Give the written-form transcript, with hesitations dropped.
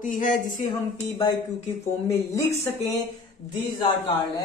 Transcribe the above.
है जिसे हम P by Q की फॉर्म में लिख सकें, these are called.